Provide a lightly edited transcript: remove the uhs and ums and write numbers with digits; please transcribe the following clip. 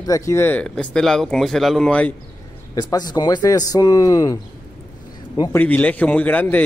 De aquí de este lado, como dice Lalo, no hay espacios como este. Es un privilegio muy grande.